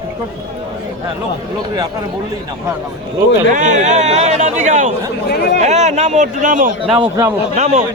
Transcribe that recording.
হ্যাঁ, লোক আপনারা বললেই নাম। হ্যাঁ, নামো নামো নামো নামো নামো।